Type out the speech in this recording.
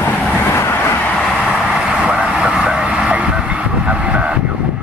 46, in arrivo a binario 1.